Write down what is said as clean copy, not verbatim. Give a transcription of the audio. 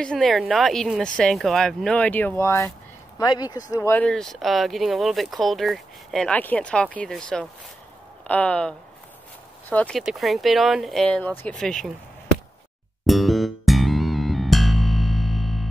Reason they are not eating the Senko, I have no idea why. Might be because the weather's getting a little bit colder, and I can't talk either, so let's get the crankbait on and let's get fishing.